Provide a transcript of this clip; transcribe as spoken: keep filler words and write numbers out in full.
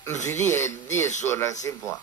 毋是你的你的事来审判。